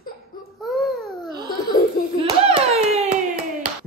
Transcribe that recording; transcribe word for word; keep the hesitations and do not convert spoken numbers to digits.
Good.